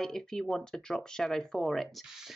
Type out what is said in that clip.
if you want a drop shadow for it.